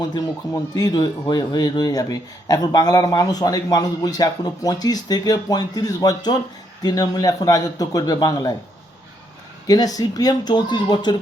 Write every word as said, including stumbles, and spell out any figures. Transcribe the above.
মুখ্যমন্ত্রী হয়ে হয়ে রয়ে যাবে। এখন বাংলার মানুষ, অনেক মানুষ বলছে এখনও পঁচিশ থেকে পঁয়ত্রিশ বছর তৃণমূল এখন রাজত্ব করবে বাংলায়। কেন সিপিএম চৌত্রিশ বছর।